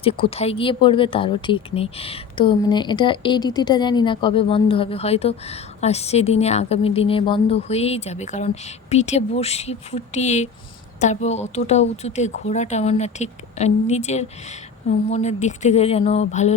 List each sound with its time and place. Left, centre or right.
0.0 s speech: centre